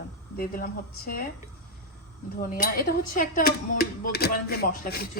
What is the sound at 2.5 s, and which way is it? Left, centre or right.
Speech, left.